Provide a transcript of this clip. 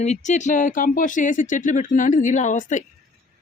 ఇచ్చి ఇట్లా కంపోస్ట్ వేసి చెట్లు పెట్టుకున్నామంటే ఇలా వస్తాయి.